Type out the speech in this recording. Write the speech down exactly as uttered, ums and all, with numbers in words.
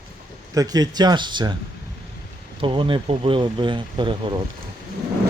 Таке тяжче, то вони побили би перегородку.